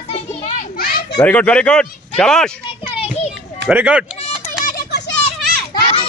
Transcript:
Very good, very good, शाबाश, very good.